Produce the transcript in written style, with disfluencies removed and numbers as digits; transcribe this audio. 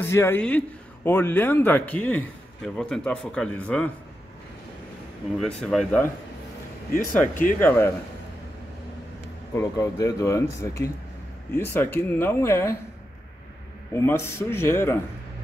E aí, olhando aqui, eu vou tentar focalizar. Vamos ver se vai dar. Isso aqui, galera, vou colocar o dedo antes aqui. Isso aqui não é uma sujeira.